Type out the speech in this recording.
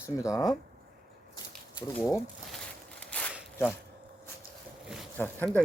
있습니다. 그리고 자, 상당히.